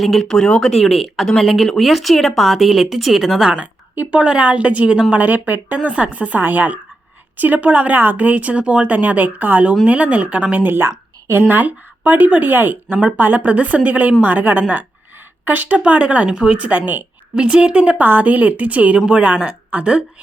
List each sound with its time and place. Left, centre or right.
0.0 s speech: centre
0.3 s speech: centre
0.6 s speech: centre
3.4 s a woman's voice: right
10.7 s a woman's voice: right
11.4 s speech: right
15.8 s a woman's voice: right
17.3 s a woman's voice: right
18.0 s speech: right
18.9 s a woman's voice: centre